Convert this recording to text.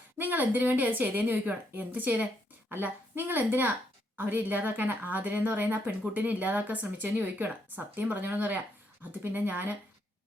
നിങ്ങൾ എന്തിനു വേണ്ടി അത് ചെയ്തേന്ന് ചോദിക്കുകയാണ്. എന്ത് ചെയ്തേ? അല്ല, നിങ്ങൾ എന്തിനാ അവരെ ഇല്ലാതാക്കാൻ, ആതിരെന്ന് പറയുന്ന ആ പെൺകുട്ടിനെ ഇല്ലാതാക്കാൻ ശ്രമിച്ചെന്ന് ചോദിക്കുകയാണ്. സത്യം പറഞ്ഞോന്ന് പറയാം, അത് പിന്നെ ഞാൻ